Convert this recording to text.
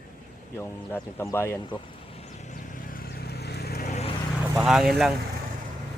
Yung dating tambayan ko. Papahangin lang.